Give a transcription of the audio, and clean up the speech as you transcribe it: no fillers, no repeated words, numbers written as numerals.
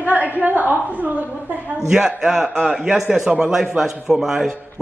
I came out of the office and I was like, what the hell? Yeah, yesterday I saw my life flash before my eyes.